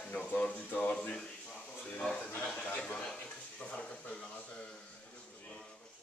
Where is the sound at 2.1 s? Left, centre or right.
Left.